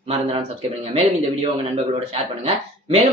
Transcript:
மறந்துடாம சப்ஸ்கிரைப் பண்ணுங்க. மேலும் இந்த வீடியோ உங்க நண்பர்களோட ஷேர் பண்ணுங்க. மேலும்.